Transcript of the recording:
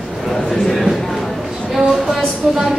Eu questo.